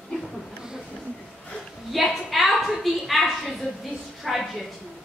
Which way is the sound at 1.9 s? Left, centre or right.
Centre.